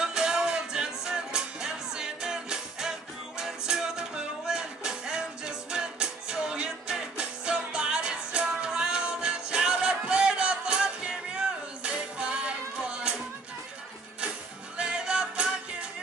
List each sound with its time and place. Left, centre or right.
0.0 s music: centre
14.8 s music: centre